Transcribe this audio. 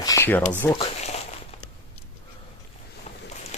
Ще разок.